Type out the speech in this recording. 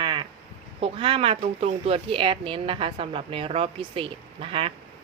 65 65 มาตรงๆตัวที่แอดเน้นนะคะสำหรับในรอบพิเศษนะคะ